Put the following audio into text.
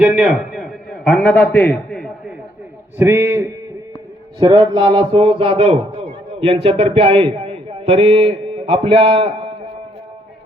सौजन्य अन्नदाते श्री शरद लालासो जाधव यांच्यातर्फे आहे. तरी आपल्या.